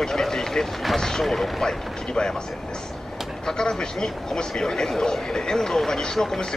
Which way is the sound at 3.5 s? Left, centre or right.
Centre.